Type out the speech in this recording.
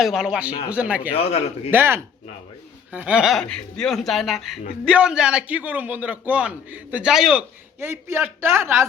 ভালোবাসে, বুঝেন না কে? দেওয়া যায় না তো কি? দেন। না ভাই। দিয়ন যায় না, দিয়ন যায় না, কি করুন বন্ধুরা কোন। তো যাই হোক, এই পেয়ারটা রাজ।